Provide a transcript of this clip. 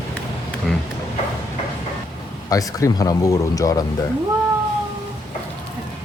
아이스크림 하나 먹으러 온 줄 알았는데. 우와.